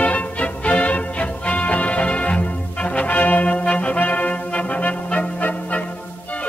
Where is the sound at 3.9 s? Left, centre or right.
Left.